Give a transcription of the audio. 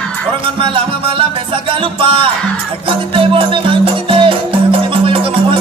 Orang malam malam biasa gak lupa. Aku titip buat memang titip. Memang payung ke.